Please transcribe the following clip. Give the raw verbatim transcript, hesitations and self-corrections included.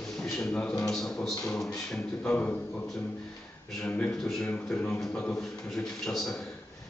Pisze do nas apostoł święty Paweł o tym, że my, którzy, którym nam wypadło żyć w czasach